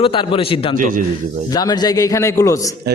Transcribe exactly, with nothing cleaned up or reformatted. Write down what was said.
তারপরে সিদ্ধান্ত। জি জি জি জি ভাই। দামের জায়গা এখানে ক্লোজ।